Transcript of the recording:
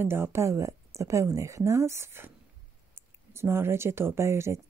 Do pełnych nazw. Więc możecie tu obejrzeć.